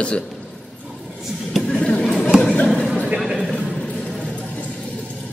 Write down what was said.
Basuah.